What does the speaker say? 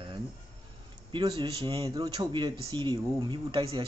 ပြီးလို့ဆိုလို့ရှိရင်သူတို့ချုပ်ပြီးတဲ့ပစ္စည်းတွေကိုမီးပူတိုက်စရာ။